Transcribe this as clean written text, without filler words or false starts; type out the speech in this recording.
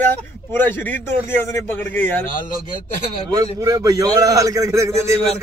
पूरा शरीर तोड़ दिया उसने पकड़ के यार। लाल हो गया। वो पूरे भैया वाला हाल करके रख दिया।